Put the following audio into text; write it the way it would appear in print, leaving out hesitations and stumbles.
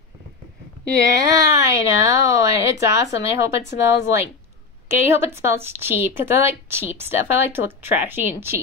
Yeah, I know. It's awesome. I hope it smells cheap, because I like cheap stuff. I like to look trashy and cheap.